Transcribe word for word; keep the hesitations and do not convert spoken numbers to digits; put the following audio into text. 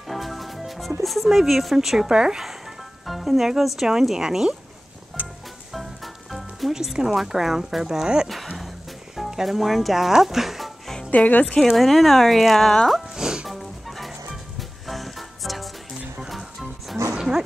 So this is my view from Trooper, and there goes Joe and Danny. We're just gonna walk around for a bit, get them warmed up. There goes Caitlin and Ariel. It's tough life. So I'm not